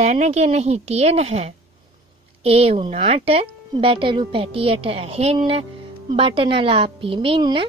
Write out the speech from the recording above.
දැනගෙන හිටියේ නැහැ. ඒ වුණාට බැටළු පැටියට ඇහෙන්න බටනලා පිඹින්න.